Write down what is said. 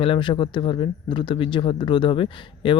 মেলামেশা করতে পারবেন, দ্রুত বীর্যপাত রোধ হবে। এবং।